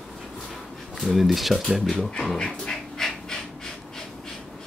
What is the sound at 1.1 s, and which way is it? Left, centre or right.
Speech, centre.